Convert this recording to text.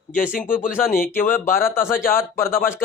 जयसिंगपूर पोलिसांनी केवळ 12 तासाच्या आत पर्दाफाश.